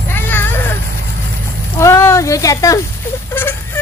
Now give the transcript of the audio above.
Ô, vừa chả tư.